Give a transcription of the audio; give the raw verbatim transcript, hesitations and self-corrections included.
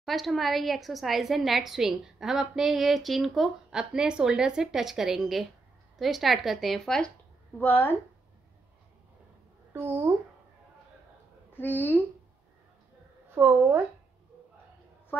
First हमारा ये exercise है नेट स्विंग। हम अपने ये चिन को अपने शोल्डर से टच करेंगे। तो ये स्टार्ट करते हैं। First one two three four.